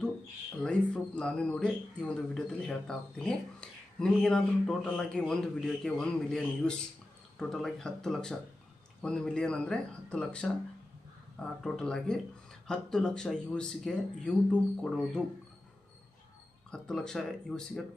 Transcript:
Live proof ನಾನು ನೋಡಿ ಈ ಒಂದು ವಿಡಿಯೋದಲ್ಲಿ ಹೇಳ್ತಾ ಹೋಗ್ತೀನಿ. ನಿಮಗೇನಾದರೂ ಟೋಟಲಾಗಿ ಒಂದು ವಿಡಿಯೋಕ್ಕೆ 1 ಮಿಲಿಯನ್ ವ್ಯೂಸ್, ಟೋಟಲಾಗಿ 10 ಲಕ್ಷ, 1 ಮಿಲಿಯನ್ ಅಂದರೆ 10 ಲಕ್ಷ, ಟೋಟಲಾಗಿ 10 ಲಕ್ಷ ವ್ಯೂಸ್ಗೆ ಯೂಟ್ಯೂಬ್ ಕೊಡೋದು, 10 ಲಕ್ಷ ವ್ಯೂಸ್ಗೆ.